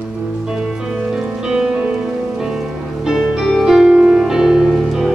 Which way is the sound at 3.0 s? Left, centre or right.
Centre.